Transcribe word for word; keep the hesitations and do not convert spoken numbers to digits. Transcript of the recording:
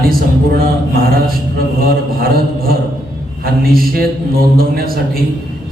आणि संपूर्ण महाराष्ट्रभर, भारतभर हा निषेध नोंदवण्यासाठी.